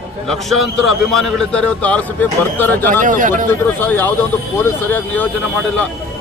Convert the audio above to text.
ಲಕ್ಷಾಂತರ ಅಭಿಮಾನಿಗಳಿದ್ದಾರೆ. ಇವತ್ತು RCB ಬರ್ತಾರೆ ಜನ ಅಂತ ಗೊತ್ತಿದ್ರು ಸಹ ಯಾವುದೇ ಒಂದು ಪೊಲೀಸ್ ಸರಿಯಾಗಿ ನಿಯೋಜನೆ ಮಾಡಿಲ್ಲ.